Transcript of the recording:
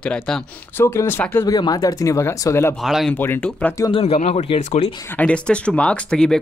ಆಯಿತಾ? ಸೊ ಕೆಲವೊಂದು ಫ್ಯಾಕ್ಟರ್ಸ್ ಬಗ್ಗೆ ಮಾತಾಡ್ತೀನಿ ಇವಾಗ. ಸೊ ಅದೆಲ್ಲ ಭಾಳ ಇಂಪಾರ್ಟೆಂಟು, ಪ್ರತಿಯೊಂದನ್ನು ಗಮನ ಕೊಟ್ಟು ಕೇಳಿಸ್ಕೊಳ್ಳಿ. ಆ್ಯಂಡ್ ಎಷ್ಟೆಷ್ಟು ಮಾರ್ಕ್ಸ್ ತೆಗಿಬೇಕು.